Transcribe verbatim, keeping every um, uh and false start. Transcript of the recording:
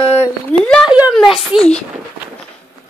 Lionel Messi.